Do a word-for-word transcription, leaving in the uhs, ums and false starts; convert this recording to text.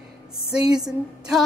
Season top.